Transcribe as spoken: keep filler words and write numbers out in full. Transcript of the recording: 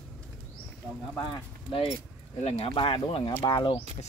Đầu ngã ba đây, đây là ngã ba, đúng là ngã ba luôn.